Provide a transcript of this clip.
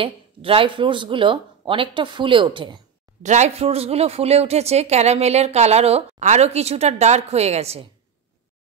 Dry ফ্রুটসগুলো অনেকটা ফুলে ওঠে। ড্রাই ফ্রুটসগুলো ফুলে উঠেছে, ক্যারামেলের কালারও আরও কিছুটা ডার্ক হয়ে গেছে।